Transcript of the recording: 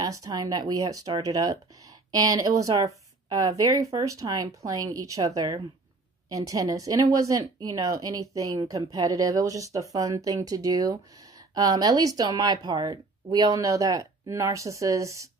Last time that we had started up, and it was our very first time playing each other in tennis. And it wasn't, you know, anything competitive. It was just a fun thing to do, at least on my part. We all know that narcissists